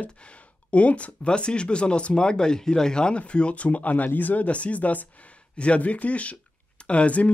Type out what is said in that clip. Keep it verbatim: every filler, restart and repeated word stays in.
Und was ich besonders mag bei Hilary Hahn für zum Analyse, das ist, dass sie hat wirklich äh, ziemlich